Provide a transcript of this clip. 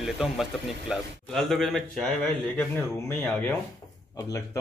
लेता हूँ मस्त अपनी क्लास। फिलहाल तो मैं चाय वाय लेके अपने रूम में ही आ गया हूँ। अब लगता